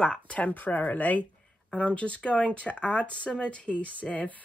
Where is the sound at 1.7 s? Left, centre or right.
Left.